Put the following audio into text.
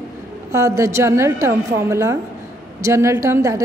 The general term formula, general term that